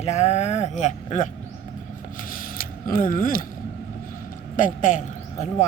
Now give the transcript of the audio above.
ล่ะเนี่ย แป้งๆหวานๆ